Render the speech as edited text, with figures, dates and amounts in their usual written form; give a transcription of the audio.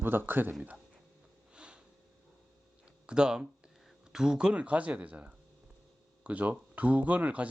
보다 커야 됩니다. 그 다음 두 근을 가져야 되잖아. 그죠? 두 근을 가지.